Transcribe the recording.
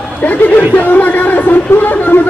एकीकृत सेवामा कार्यरत सम्पूर्ण कर्मचारी।